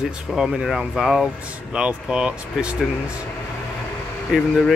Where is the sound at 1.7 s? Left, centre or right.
Centre.